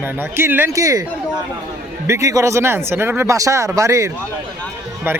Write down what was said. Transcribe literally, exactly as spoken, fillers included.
না না, কিনলেন কি বিক্রি করার জন্য আনছেন? এটা আপনার বাসার বাড়ির বাড়ি।